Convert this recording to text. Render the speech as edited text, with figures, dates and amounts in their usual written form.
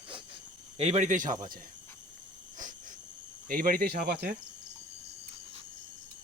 এই বাড়িতেই সাপ আছে, এই বাড়িতেই সাপ আছে।